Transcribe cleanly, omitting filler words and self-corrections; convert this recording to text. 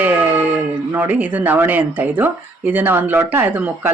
ನೋಡಿ, ಇದು ನವಣೆ ಅಂತ. ಇದನ್ನು ಒಂದು ಲೋಟ, ಇದು ಮುಕ್ಕಾಲು.